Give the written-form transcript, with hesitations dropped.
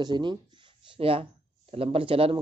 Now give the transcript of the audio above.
Sini ya, dalam perjalanan.